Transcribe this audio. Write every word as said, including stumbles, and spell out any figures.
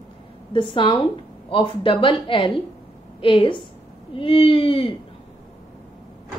The sound of double L is L.